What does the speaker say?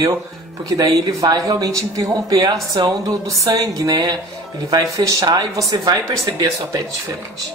Porque daí ele vai realmente interromper a ação do sangue, né? Ele vai fechar e você vai perceber a sua pele diferente.